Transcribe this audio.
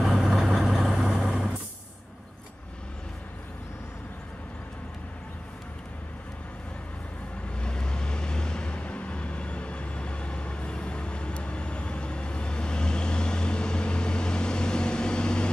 (no speech)